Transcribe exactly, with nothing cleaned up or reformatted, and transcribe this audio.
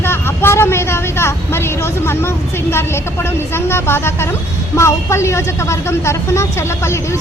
అపార మేధావిగా మరి ఈరోజు మన్మోహన్ సింగ్ గారు లేకపోవడం నిజంగా బాధాకరం. మా ఉప్పల్ నియోజకవర్గం తరఫున, చెర్లపల్లి డివిజన్.